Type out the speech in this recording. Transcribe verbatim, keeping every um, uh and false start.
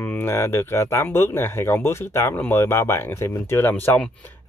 được tám bước nè, thì còn bước thứ tám là mời ba bạn thì mình chưa làm xong.